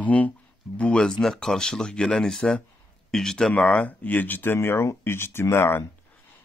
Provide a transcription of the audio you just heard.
Bu vezne karşılık gelen ise ictema'a yectemi'u ictima'an.